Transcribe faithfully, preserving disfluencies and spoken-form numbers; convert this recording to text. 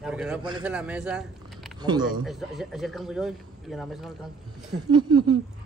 ¿Por qué no lo pones en la mesa? No, porque así, así alcanzo yo y en la mesa no alcanzo.